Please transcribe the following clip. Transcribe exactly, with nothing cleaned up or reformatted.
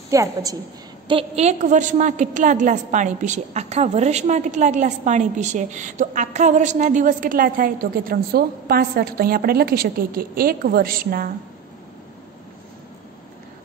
ત્યાર પછી તે એક વર્ષમાં કેટલા ગ્લાસ પાણી પીશે? આખા વર્ષમાં કેટલા ગ્લાસ પાણી પીશે? તો આખા વર્ષના દિવસ કેટલા થાય? તો કે ત્રણસો પાસઠ. તો અહીંયા આપણે લખી શકીએ કે એક વર્ષના.